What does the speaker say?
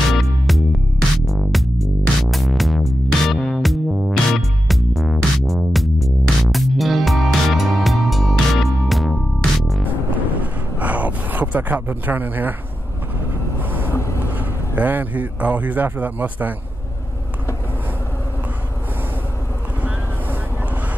Oh, hope that cop doesn't turn in here. And he's after that Mustang.